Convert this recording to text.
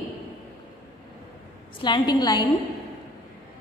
Slanting line.